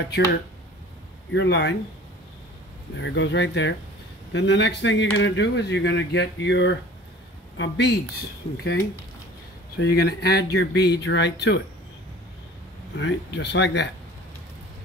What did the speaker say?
Got your line. There it goes right there. Then the next thing you're going to do is you're going to get your beads, okay? So you're going to add your beads right to it. All right, just like that.